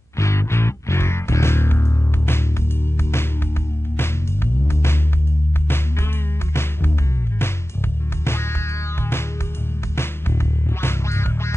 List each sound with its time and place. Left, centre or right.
0.2 s music: left
4.6 s music: left
8.2 s music: left
9.9 s music: left